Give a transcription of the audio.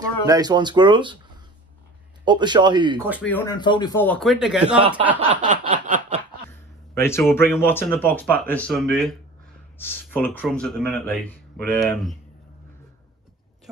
Nice one, squirrels. Up the Shahi. Cost me 144 quid to get that. Right, so we're bringing what's in the box back this Sunday. It's full of crumbs at the minute, like. But.